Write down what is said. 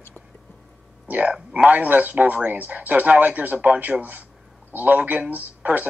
Yeah, mindless Wolverines. So it's not like there's a bunch of Logans.